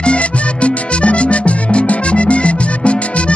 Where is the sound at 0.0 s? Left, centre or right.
Left.